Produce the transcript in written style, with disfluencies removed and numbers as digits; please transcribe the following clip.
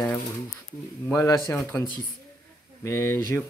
Moi, là, c'est en 36. Mais je